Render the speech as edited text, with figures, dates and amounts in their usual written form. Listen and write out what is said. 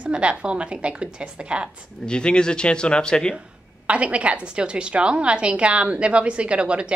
Some of that form, I think they could test the Cats. Do you think there's a chance on upset here? I think the Cats are still too strong. I think they've obviously got a lot of